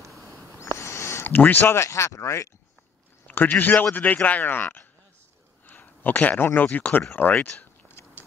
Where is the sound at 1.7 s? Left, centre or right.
Left.